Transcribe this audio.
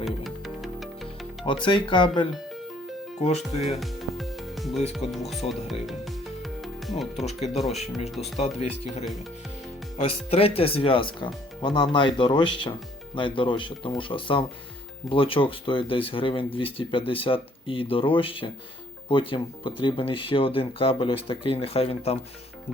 Гривень. Оцей кабель коштує близько 200 гривень. Ну, трошки дорожче, між 100-200 гривень. Ось третя зв'язка, вона найдорожча, найдорожча, тому що сам блочок стоїть десь гривень 250 і дорожче. Потім потрібен іще один кабель, ось такий, нехай він там.